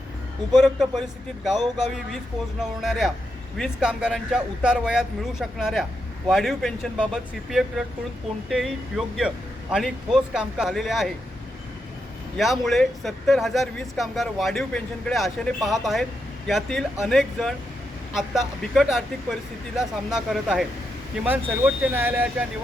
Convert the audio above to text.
उपरोक्त परिस्थितीत गावोगावी वीज पोहोचवणाऱ्या वीज कामगारांच्या उतार वयात मिळू शकणाऱ्या वाढीव पेन्शनबाबत CPF ट्रस्टकडून कोणतेही योग्य आणि ठोस कामकाज झालेले आहे. यामुळे 70,000 वीज कामगार वाढीव पेन्शनकडे आशेने पाहत आहेत. यातील अनेक जण आत्ता बिकट आर्थिक परिस्थितीला सामना करत आहेत. किमान सर्वोच्च न्यायालयाच्या निवाडा.